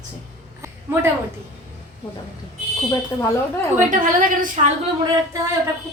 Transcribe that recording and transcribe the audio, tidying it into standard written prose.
মোটামুটি। মোটামুটি খুব একটা ভালো নয়। খুব একটা ভালো না, কারণ সালগুলো মনে রাখতে হয়, ওটা খুব।